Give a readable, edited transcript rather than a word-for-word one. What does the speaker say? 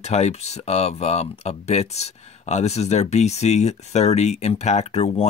Types of bits. This is their BC30 Impaktor